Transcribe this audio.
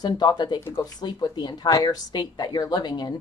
Thought that they could go sleep with the entire state that you're living in.